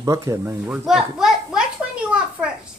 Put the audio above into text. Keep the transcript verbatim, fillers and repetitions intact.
Book had many words. Okay. What, what, which one do you want first?